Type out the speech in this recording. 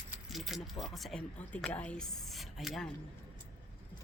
Dito na po ako sa MOT, guys. Ayan.